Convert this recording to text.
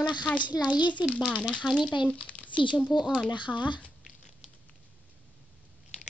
นะคะชิ้นละ20 บาทนะคะ นี่เป็นสีชมพูอ่อนนะคะ